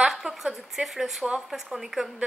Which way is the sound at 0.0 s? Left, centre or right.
Centre.